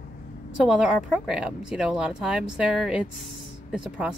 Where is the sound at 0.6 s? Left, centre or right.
Centre.